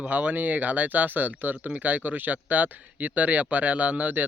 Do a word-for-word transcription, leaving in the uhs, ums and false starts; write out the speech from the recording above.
भावाने घालायचा असेल तर तुम्ही काय करू शकतात, इतर व्यापाऱ्याला न देता.